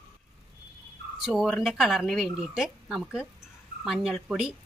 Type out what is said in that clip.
ചോറിന്റെ കളറിന് വേണ്ടിയിട്ട് നമുക്ക് മഞ്ഞൾപ്പൊടി.